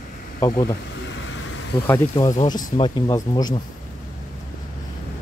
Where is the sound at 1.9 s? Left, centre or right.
Centre.